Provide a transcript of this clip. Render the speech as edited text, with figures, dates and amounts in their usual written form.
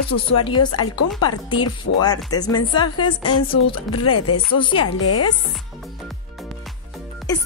Usuarios al compartir fuertes mensajes en sus redes sociales.